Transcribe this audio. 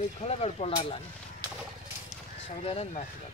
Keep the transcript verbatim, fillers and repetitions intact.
खलाबाट पल्टाएर लाने सक्दैन नि माथिबाट।